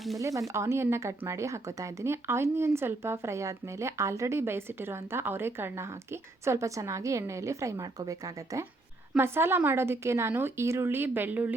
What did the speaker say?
ಆದಮೇಲೆ ಒಂದು ಆನಿಯನ್ನ ಕಟ್ ಮಾಡಿ ಹಾಕೋತಾ ಇದ್ದೀನಿ. ಆನಿಯನ್ ಸ್ವಲ್ಪ ಫ್ರೈ ಆದಮೇಲೆ ಆಲ್ರೆಡಿ ಬೇಯಿಸಿಟ್ಟಿರುವಂಥ ಅವರೆಕಾಳನ್ನ ಹಾಕಿ ಸ್ವಲ್ಪ ಚೆನ್ನಾಗಿ ಎಣ್ಣೆಯಲ್ಲಿ ಫ್ರೈ ಮಾಡ್ಕೋಬೇಕಾಗತ್ತೆ. ಮಸಾಲ ಮಾಡೋದಕ್ಕೆ ನಾನು ಈರುಳ್ಳಿ, ಬೆಳ್ಳುಳ್ಳಿ.